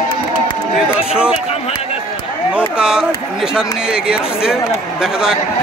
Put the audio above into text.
প্রিয় দর্শক, নৌকা নিশান নিয়ে এগিয়ে আসছে, দেখা যাক।